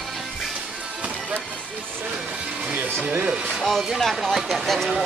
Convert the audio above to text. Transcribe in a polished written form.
Breakfast is served. Yes, it is. Oh, you're not gonna like that. That's